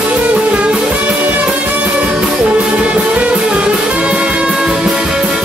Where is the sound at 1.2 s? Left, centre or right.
Right.